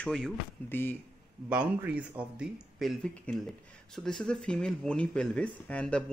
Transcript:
Show you the boundaries of the pelvic inlet. So this is a female bony pelvis, and the